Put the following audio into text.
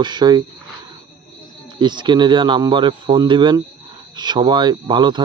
অবশ্যই স্ক্রিনে দেওয়া নাম্বারে ফোন দিবেন। সবাই ভালো থাকবেন।